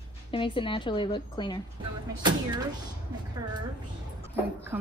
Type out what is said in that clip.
It makes it naturally look cleaner. Go with my shears, my curves. I comb.